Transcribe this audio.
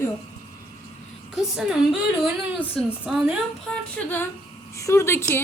Kasanın böyle oynamasını sağlayan parça da şuradaki.